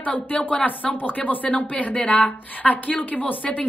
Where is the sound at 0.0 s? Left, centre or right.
Left.